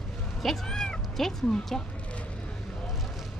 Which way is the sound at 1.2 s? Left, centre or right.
Centre.